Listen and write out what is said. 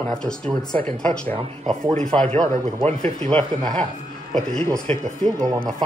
After Stewart's second touchdown, a 45-yarder with 1:50 left in the half. But the Eagles kicked a field goal on the